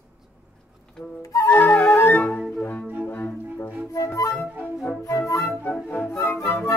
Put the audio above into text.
(no speech)